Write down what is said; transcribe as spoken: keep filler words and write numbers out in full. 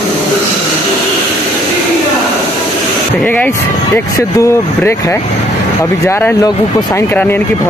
तो hey guys, एक से दो ब्रेक है, अभी जा रहे हैं लॉग बुक को साइन कराने, यानी कि।